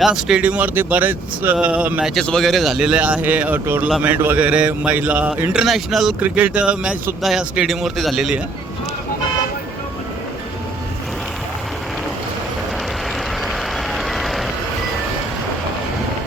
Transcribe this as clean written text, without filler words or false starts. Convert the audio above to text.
या स्टेडियमवरती बरेच मॅचेस वगैरे झालेले आहे, टुर्नामेंट वगैरे, महिला इंटरनॅशनल क्रिकेट मॅचसुद्धा या स्टेडियमवरती झालेली आहे.